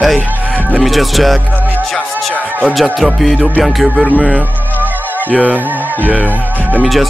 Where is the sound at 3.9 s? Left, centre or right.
Right.